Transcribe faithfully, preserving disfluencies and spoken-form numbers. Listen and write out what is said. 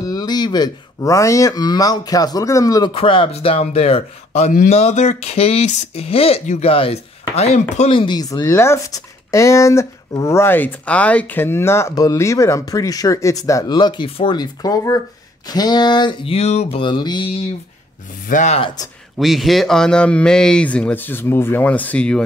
Believe it. Ryan Mountcastle. Look at them little crabs down there. Another case hit, you guys. I am pulling these left and right. I cannot believe it. I'm pretty sure it's that lucky four-leaf clover. Can you believe that? We hit an amazing. Let's just move you. I want to see you.